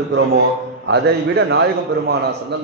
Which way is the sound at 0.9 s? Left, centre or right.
Right.